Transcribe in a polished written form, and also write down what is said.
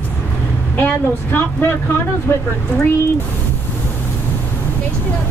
And those top floor condos went for 3.